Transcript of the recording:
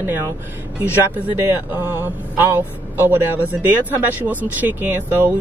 Now he's dropping Zendaya off or whatever. Zendaya talking about she wants some chicken, so we